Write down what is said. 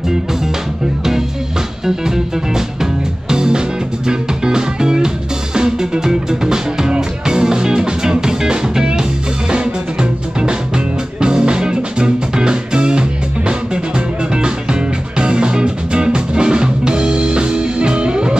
(no speech)